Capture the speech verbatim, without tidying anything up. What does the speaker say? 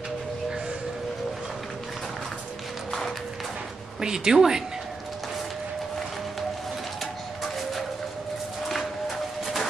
What are you doing?